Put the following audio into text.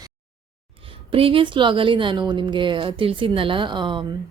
Previous ವ್ಲಾಗಲ್ಲಿ ನಾನು ನಿಮಗೆ ತಿಳಿಸಿದ್ನಲ್ಲ.